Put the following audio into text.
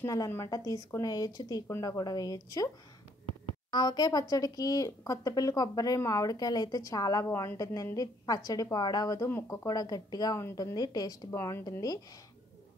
అనమాట. తీసుకుని వేయచ్చు, తీయకుండా కూడా వేయచ్చు. ఆవకాయ పచ్చడికి కొత్తపల్లి కొబ్బరి మామిడికాయలు అయితే చాలా బాగుంటుందండి. పచ్చడి పాడవదు, ముక్క కూడా గట్టిగా ఉంటుంది, టేస్ట్ బాగుంటుంది.